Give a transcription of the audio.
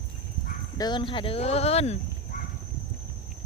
เดินค่ะเดิน